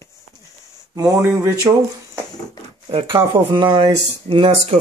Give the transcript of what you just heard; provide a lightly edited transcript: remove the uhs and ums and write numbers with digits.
Morning ritual, a cup of nice Nescafe.